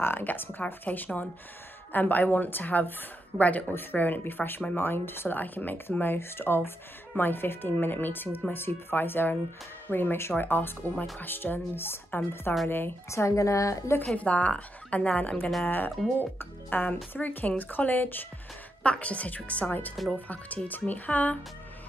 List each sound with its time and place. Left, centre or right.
0.0 s speech: left
13.1 s a woman's voice: left
14.1 s speech: centre